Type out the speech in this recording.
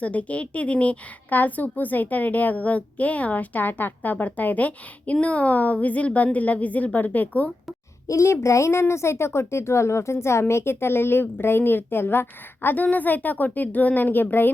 ಅದಕ್ಕೆ ಇಟ್ಟಿದ್ದೀನಿ. ಕಾಲು ಸೂಪು ಸಹಿತ ರೆಡಿ ಆಗೋಕ್ಕೆ ಸ್ಟಾರ್ಟ್ ಆಗ್ತಾ ಬರ್ತಾ ಇದೆ. ಇನ್ನೂ ವಿಸಿಲ್ ಬಂದಿಲ್ಲ, ವಿಸಿಲ್ ಬರಬೇಕು. ಇಲ್ಲಿ ಬ್ರೈನನ್ನು ಸಹಿತ ಕೊಟ್ಟಿದ್ರು ಅಲ್ವಾ ಫ್ರೆಂಡ್ಸ್, ಮೇಕೆ ತಲೆಯಲ್ಲಿ ಬ್ರೈನ್ ಇರುತ್ತೆ ಅಲ್ವಾ, ಅದನ್ನು ಸಹಿತ ಕೊಟ್ಟಿದ್ರು ನನಗೆ. ಬ್ರೈನ್.